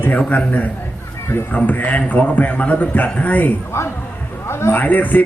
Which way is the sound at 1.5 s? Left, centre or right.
Left.